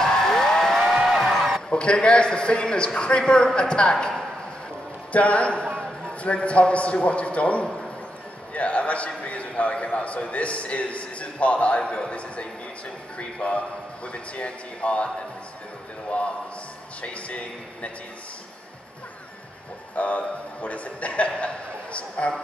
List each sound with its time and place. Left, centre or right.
0.0 s a sound: centre
1.0 s music: centre
1.3 s a sound: centre
1.7 s a man's voice: left
5.1 s a man's voice: left
20.0 s a man's voice: left